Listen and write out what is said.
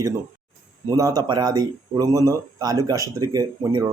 മൂന്നാമത്തെ പരാതി പുളിങ്കുന്ന് താലൂക്ക് ആശുപത്രിക്ക് മുന്നിലുള്ള.